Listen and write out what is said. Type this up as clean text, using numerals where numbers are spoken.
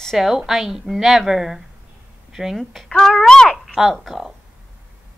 So I never drink Correct! alcohol.